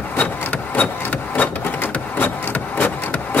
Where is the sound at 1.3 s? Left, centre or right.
Left.